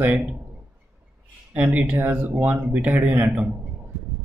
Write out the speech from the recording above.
And it has one beta hydrogen atom.